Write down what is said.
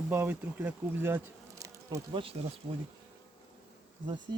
Добавить трухляку взяти. От бачите, розплодик. Засіяв.